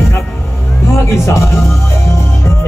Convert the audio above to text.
ครับภาคอีสาน